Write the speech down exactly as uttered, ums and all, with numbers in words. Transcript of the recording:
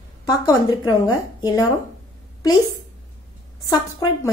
பார்க்க வந்திருக்கிறவங்க எல்லாரும் please subscribe.